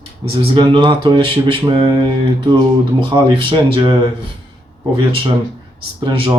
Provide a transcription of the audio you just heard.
Ze względu na to, jeśli byśmy tu dmuchali wszędzie powietrzem sprężonym,